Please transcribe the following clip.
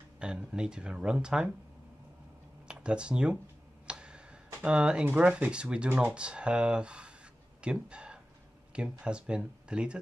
and native and runtime. That's new. In graphics, we do not have GIMP. GIMP has been deleted.